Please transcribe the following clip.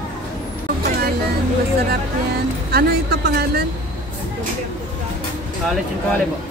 Pangalan, masarap yan. Ano ito pangalan? Lechon kawali po.